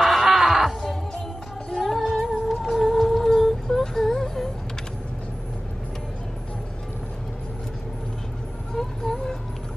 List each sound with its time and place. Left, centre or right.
0.0 s music: centre
0.7 s music: centre
1.8 s music: centre
8.7 s vehicle: centre